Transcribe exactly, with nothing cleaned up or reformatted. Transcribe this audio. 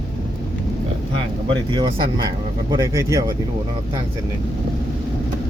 ก็ทางก็บ่ได้ถือว่าสั้นมากครับคันผู้ใดเคยเที่ยวก็สิรู้เนาะครับทางเส้นนี้